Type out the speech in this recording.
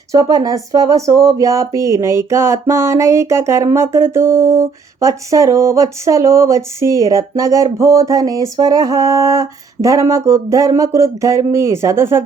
స్వపనస్వవసో వ్యాపీ నైకాత్మా నైకకర్మకృతు వత్సరో వత్సలో వత్సీ రత్నగర్భో ధనేశ్వరః ధర్మకృద్ధర్మకృద్ధర్మీ.